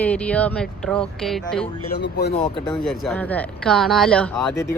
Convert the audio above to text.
Area metro ഒക്കെ ആയിട്ട്. ഉള്ളിലൊന്ന് പോയി നോക്കട്ടെ എന്ന് വിചാരിച്ചാ. അതെ, കാണാലോ. ആദ്യമായിട്ട്.